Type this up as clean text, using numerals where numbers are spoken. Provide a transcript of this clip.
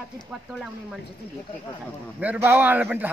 चाहिँ पत्तो लाउने मान्छे चाहिँ भेटेको छैन। मेरो बाबुआमालाई पनि।